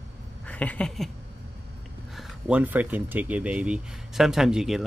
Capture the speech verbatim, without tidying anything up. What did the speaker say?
One freaking ticket, baby. Sometimes you get